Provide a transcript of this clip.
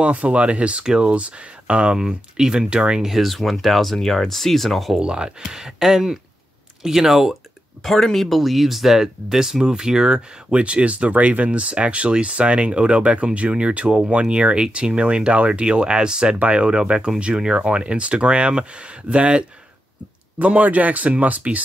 Off a lot of his skills, even during his 1,000-yard season a whole lot. And, you know, part of me believes that this move here, which is the Ravens actually signing Odell Beckham Jr. to a one-year, $18 million deal, as said by Odell Beckham Jr. on Instagram, that Lamar Jackson must be